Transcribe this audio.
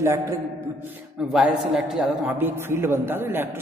Electric wire से electric जाता है तो वहाँ भी एक फील्ड बनता है, तो।